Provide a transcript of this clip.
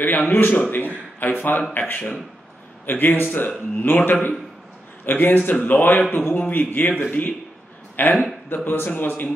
Very unusual thing, I filed action against a notary, against a lawyer to whom we gave the deed, and the person was